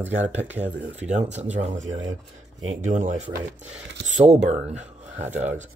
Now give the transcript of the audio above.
Got a pet Cavoo. If you don't, something's wrong with you, man. You ain't doing life right. Soulburn hot dogs.